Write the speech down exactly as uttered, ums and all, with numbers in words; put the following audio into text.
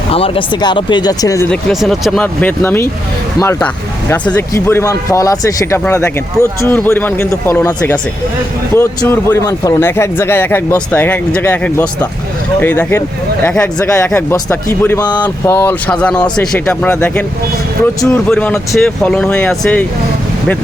আমার কাছ থেকে আরও পেয়ে যাচ্ছেন, এই যে দেখতে পাচ্ছেন হচ্ছে আপনার ভিয়েতনামি মালটা। গাছে যে কি পরিমাণ ফল আছে সেটা আপনারা দেখেন, প্রচুর পরিমাণ কিন্তু ফলন আছে গাছে, প্রচুর পরিমাণ ফলন। এক এক জায়গায় এক এক বস্তা, এক এক জায়গায় এক এক বস্তা। এই দেখেন, এক এক জায়গায় এক এক বস্তা, কি পরিমাণ ফল সাজানো আছে সেটা আপনারা দেখেন। প্রচুর পরিমাণ হচ্ছে ফলন হয়ে আছে।